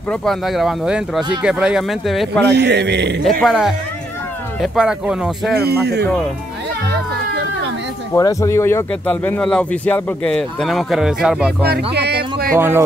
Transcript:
Pro para andar grabando adentro, así que prácticamente es para conocer más que todo. Por eso digo yo que tal vez no es la oficial, porque tenemos que regresar con los.